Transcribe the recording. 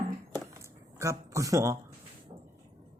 ครับคุณหมอ